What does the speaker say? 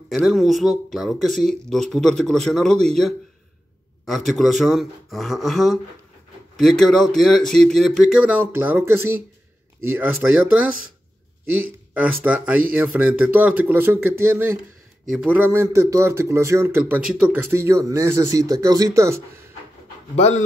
En el muslo, claro que sí. Dos puntos de articulación a rodilla. Articulación, ajá, ajá. Pie quebrado, tiene, sí, tiene pie quebrado, claro que sí. Y hasta allá atrás y hasta ahí enfrente. Toda articulación que tiene. Y pues realmente toda articulación que el Panchito Castillo necesita. Causitas, vale.